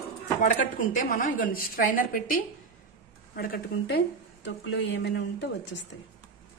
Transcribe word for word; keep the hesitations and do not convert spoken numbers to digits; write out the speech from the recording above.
వడకట్టుకుంటే మనం ఇగోండి స్ట్రైనర్ పెట్టి వడకట్టుకుంటే తొక్కులు ఏమైనా ఉంటే వచ్చేస్తాయి.